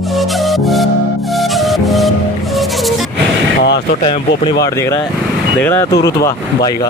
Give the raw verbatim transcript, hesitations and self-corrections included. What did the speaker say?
आज तो टेम्पो अपनी बाट देख रहा है, देख रहा है तू रुतबा भाई का।